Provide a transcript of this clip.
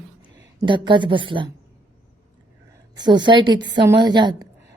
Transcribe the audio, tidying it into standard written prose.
धक्काच बसला. सोसायटीत, समाजात.